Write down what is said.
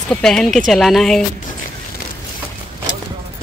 इसको पहन के चलाना है।